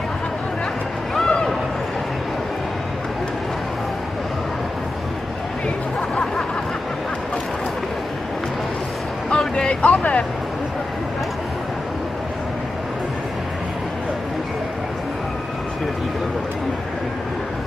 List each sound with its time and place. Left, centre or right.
1.2 s a sound: left
9.3 s vehicle: left
9.8 s vehicle: left